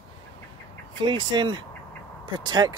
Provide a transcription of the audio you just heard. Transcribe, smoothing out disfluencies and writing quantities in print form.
Fleecing protects